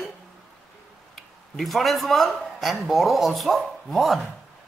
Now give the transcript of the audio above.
Difference 1 and borrow also 1.